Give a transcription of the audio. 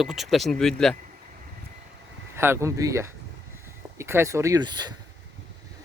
Küçükler şimdi büyüdüler. Her gün büyüyor. 2 ay sonra yürüz.